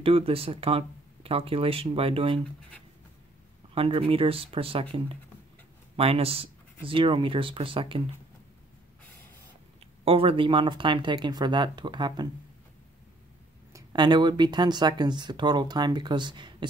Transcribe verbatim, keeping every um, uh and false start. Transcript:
Do this cal- calculation by doing one hundred meters per second minus zero meters per second over the amount of time taken for that to happen. And it would be ten seconds the total time because it's